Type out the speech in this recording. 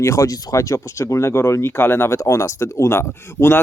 Nie chodzi, słuchajcie, o poszczególnego rolnika, ale nawet o nas. U nas.